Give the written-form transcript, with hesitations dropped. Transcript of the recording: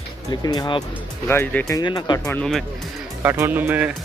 लेकिन यहाँ आप गाइस देखेंगे ना काठमांडू में।